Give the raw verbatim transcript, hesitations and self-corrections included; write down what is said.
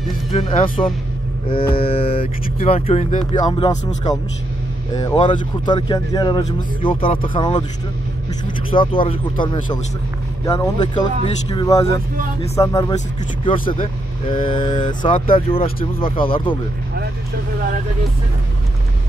Biz dün en son e, Küçükdivan köyünde bir ambulansımız kalmış. E, o aracı kurtarırken diğer aracımız yol tarafta kanala düştü. Üç buçuk saat o aracı kurtarmaya çalıştık. Yani on dakikalık bir iş gibi bazen insanlar basit küçük görse de e, saatlerce uğraştığımız vakalar da oluyor. Aracın şoförü araca geçsin.